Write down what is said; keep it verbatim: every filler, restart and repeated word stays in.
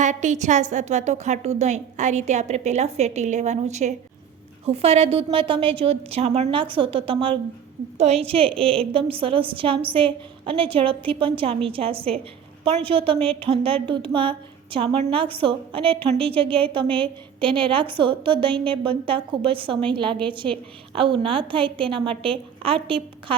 ખાટી છાશ અથવા તો ખાટું દહીં આ રીતે આપણે પહેલાં ફેટી લેવાનું છે. હુંફાળા દૂધમાં તમે જો જામણ નાખશો તો તમારું દહીં છે એ એકદમ સરસ જામશે અને ઝડપથી પણ જામી જશે. પણ જો તમે ઠંડા દૂધમાં જામણ નાખશો અને ઠંડી જગ્યાએ તમે તેને રાખશો તો દહીંને બનતા ખૂબ જ સમય લાગે છે. આવું ના થાય તેના માટે આ ટીપ ખાસ.